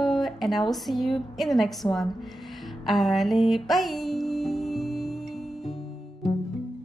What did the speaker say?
And I will see you in the next one. Allez, bye!